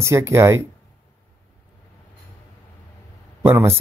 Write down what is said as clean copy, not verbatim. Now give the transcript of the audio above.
Que hay. Bueno, me